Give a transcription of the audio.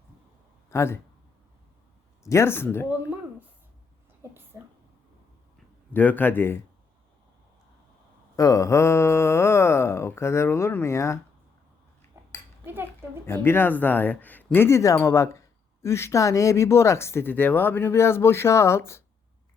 Hadi. Yarısını dök. Olmaz. Hepsi. Dök hadi. Oho, o kadar olur mu ya? Bir dakika bir Ya biraz daha ya. Ne dedi ama bak. 3 taneye bir boraks dedi Deva. Bunu biraz boşalt.